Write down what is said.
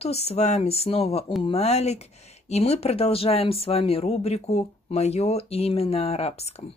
С вами снова Умм Малик, и мы продолжаем с вами рубрику «Мое имя на арабском».